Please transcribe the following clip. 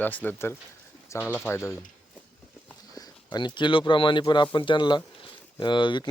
असलं तर चांगला फायदा होईल. आणि किलोप्रमाणे पण आपण त्यांना.